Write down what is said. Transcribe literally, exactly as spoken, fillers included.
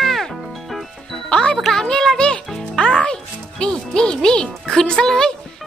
โอ้ยบักหลามไงล่ะดิไอ้ยนี่นี่นี่ขึ้นซะเลย